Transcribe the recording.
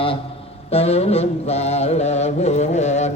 ไตลุ่มฟ้าและเวหน